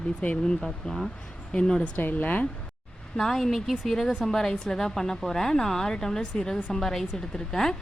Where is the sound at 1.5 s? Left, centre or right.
Left.